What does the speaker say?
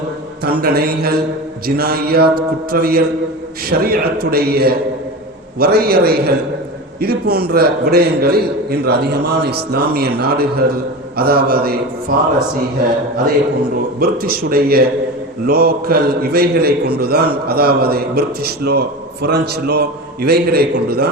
தண்டனைகள், ஜினாயாத் குற்றவியல், ஷரீஅத்துடைய வரையறைகள், இது போன்ற விடயங்களில் இன்று அதிகமான இஸ்லாமிய நாடுகள், அதாவது பாரசீக, அதே போன்று பிரிட்டிஷுடைய லோக்கல் இவைகளை கொண்டுதான், அதாவது British low, French low இவைகளை கொண்டுதான்.